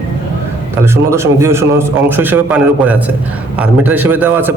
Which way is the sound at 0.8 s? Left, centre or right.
Centre.